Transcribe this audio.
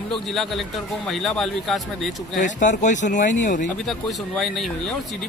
हम लोग जिला कलेक्टर को महिला बाल विकास में दे चुके हैं। तो इस पर कोई सुनवाई नहीं हो रही? अभी तक कोई सुनवाई नहीं हुई है और सीडी।